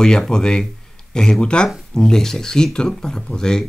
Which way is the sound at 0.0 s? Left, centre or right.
Centre.